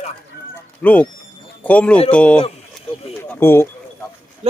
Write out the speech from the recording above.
ลูกโคมลูกโต ผู้